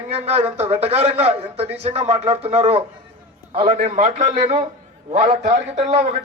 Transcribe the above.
వ్యంగ్యంగా, ఎంత వెటకారంగా, ఎంత నీచంగా మాట్లాడుతున్నారో అలా నేను మాట్లాడలేను. వాళ్ళ టార్గెట్ ఒకటి.